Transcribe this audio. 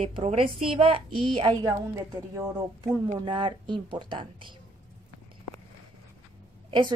Progresiva y haya un deterioro pulmonar importante. Eso.